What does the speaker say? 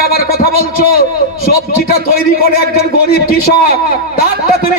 আবার কথা বলছো। সবজিটা তৈরি করে একজন গরিব কৃষক, তারটা তুমি।